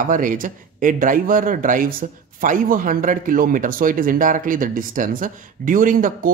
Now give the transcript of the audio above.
Average, a driver drives 500 kilometers, so it is indirectly the distance during the